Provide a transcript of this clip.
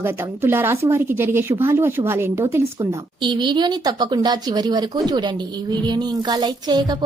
స్వాగతం. తులారాశి వారికి జరిగే శుభాలు అశుభాలు ఏంటో తెలుసుకుందాం. ఈ వీడియోని తప్పకుండా చివరి వరకు చూడండి. ఈ వీడియోని ఇంకా లైక్ చేయకపోతే